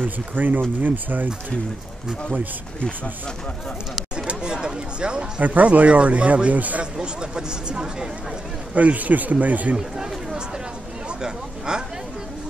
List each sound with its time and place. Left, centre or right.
0.0 s speech: right
4.4 s a sound: centre
5.4 s a man's voice: right
6.8 s speech: right
8.7 s a man's voice: right
9.8 s chatter: centre
11.1 s a sound: centre